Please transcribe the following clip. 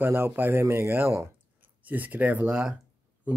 Canal Pai Velho Mengão, ó. Se inscreve lá.